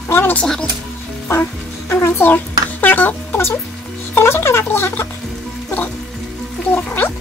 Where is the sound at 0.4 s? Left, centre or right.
Centre.